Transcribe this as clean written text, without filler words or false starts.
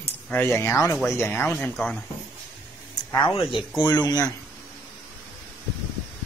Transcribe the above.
Đây dàn áo này, quay dàn áo anh em coi nè. Áo là dày cui luôn nha.